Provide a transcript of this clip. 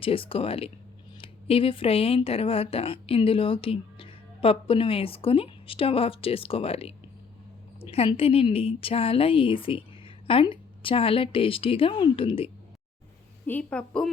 చేసుకోవాలి. ఇవి ఫ్రై అయిన తర్వాత ఇందులోకి పప్పును వేసుకొని స్టవ్ ఆఫ్ చేసుకోవాలి. అంతేనండి, చాలా ఈజీ అండ్ చాలా టేస్టీగా ఉంటుంది ఈ పప్పు.